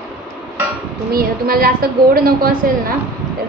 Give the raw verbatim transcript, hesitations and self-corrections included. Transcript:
तुम्ही तुम्हाला जास्त गोड नको असेल ना तर.